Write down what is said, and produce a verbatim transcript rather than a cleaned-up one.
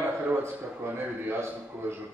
Hrvatska koja ne vidi jasno tko je žrtva.